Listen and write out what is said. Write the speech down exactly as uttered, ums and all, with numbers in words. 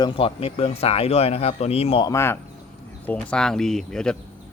ลืองพอร์ตไม่เปลืองสายด้วยนะครับ ตัวนี้เหมาะมาก โครงสร้างดี เดี๋ยวจะ